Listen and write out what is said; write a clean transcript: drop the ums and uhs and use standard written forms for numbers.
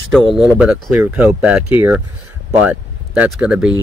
Still a little bit of clear coat back here, but that's going to be